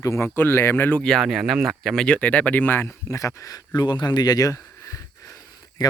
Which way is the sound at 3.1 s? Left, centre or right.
Left.